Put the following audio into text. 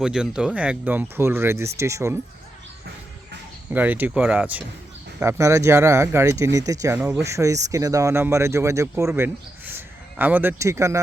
পর্যন্ত একদম ফুল রেজিস্ট্রেশন গাড়িটি করা আছে। আপনারা যারা গাড়িটি নিতে চান, অবশ্যই স্ক্রিনে দেওয়া নাম্বারে যোগাযোগ করবেন। আমাদের ঠিকানা।